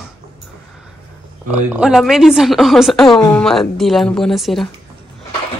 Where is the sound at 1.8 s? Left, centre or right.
Centre.